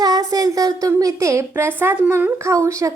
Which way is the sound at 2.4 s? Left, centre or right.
Right.